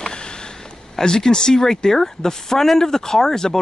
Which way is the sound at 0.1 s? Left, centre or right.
Left.